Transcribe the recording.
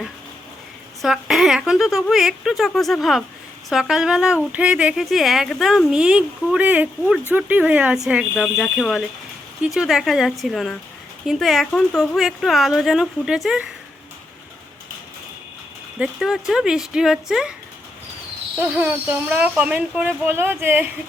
এখন তো তবু একটু চকসে ভাব। সকালবেলা উঠেই দেখেছি একদম মেঘ করে কুড়ঝুটি হয়ে আছে একদম, যাকে বলে, কিছু দেখা যাচ্ছিল না। কিন্তু এখন তবু একটু আলো যেন ফুটেছে, দেখতে পাচ্ছ বৃষ্টি হচ্ছে। তো তোমরাও কমেন্ট করে বলো যে।